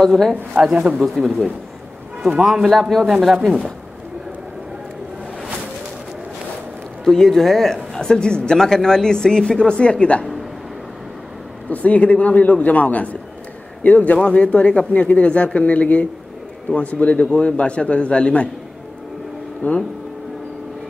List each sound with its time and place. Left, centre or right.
0.0 s speech: centre
7.1 s speech: centre; by 10.2 s left
11.7 s a man's voice: left
14.9 s a man's voice: left
19.6 s a man's voice: left